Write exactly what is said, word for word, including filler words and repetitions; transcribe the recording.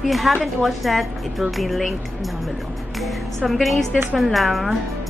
If you haven't watched that, it will be linked down below. So I'm gonna use this one lang.